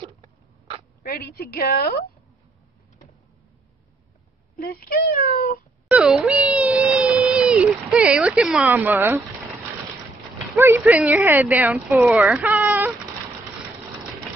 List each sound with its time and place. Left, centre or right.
0.0 s rodents: right
1.0 s speech: left
4.6 s speech: left
5.9 s a sound: centre
10.5 s speech: centre